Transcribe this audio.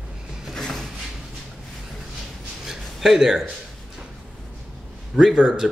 Hey there. Reverbs are